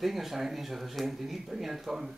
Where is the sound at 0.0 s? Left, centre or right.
Centre.